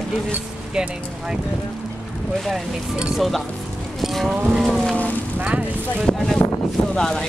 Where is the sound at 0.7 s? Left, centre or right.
Centre.